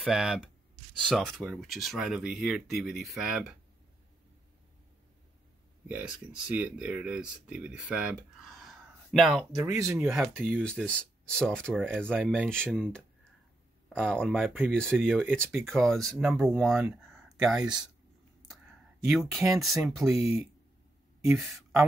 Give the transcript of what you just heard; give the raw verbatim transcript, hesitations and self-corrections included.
Fab software, which is right over here, D V D Fab. You guys can see it. There it is, D V D Fab. Now, the reason you have to use this software, as I mentioned uh, on my previous video, it's because number one, guys, you can't simply, if I